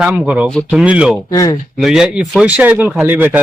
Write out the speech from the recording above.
কাম করো, তুমি লও। হ্যাঁ। লইয়া ই পয়সা এগুন খালি বেটা।